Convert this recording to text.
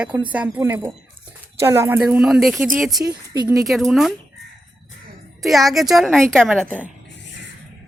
এখন শ্যাম্পু নেব। চলো, আমাদের উনুন দেখিয়ে দিয়েছি, পিকনিকের উনুন। তুই আগে চল না এই ক্যামেরাতে।